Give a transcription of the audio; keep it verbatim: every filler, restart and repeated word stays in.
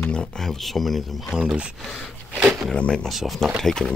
I have so many of them Hondas. I gotta make myself not take them.